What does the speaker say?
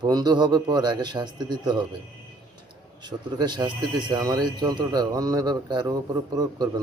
বন্ধু হবে পর, আগে শাস্তি দিতে হবে। শত্রুকে শাস্তি দিছে। আমার এই যন্ত্রটা অন্যায়ভাবে কারো উপরে প্রয়োগ করবেন।